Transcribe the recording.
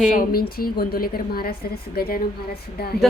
स्वामींची गोंदवलेकर महाराज तसेच गजानन महाराज सुद्धा आहे.